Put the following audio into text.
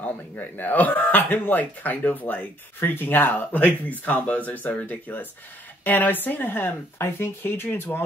Right now. I'm like kind of like freaking out. Like these combos are so ridiculous. And I was saying to him, I think Hadrian's Wall